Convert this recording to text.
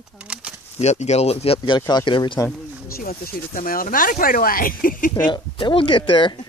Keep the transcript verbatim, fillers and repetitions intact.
Yep, you gotta, yep, you gotta cock it every time. She wants to shoot a semi-automatic right away. Yeah, yeah, we'll get there.